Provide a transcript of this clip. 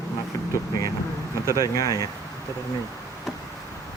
มาเป็นจุดอย่างเงี้ยครับ มันจะได้ง่ายไงจะได้ไม่